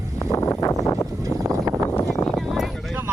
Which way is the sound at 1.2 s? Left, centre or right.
Right.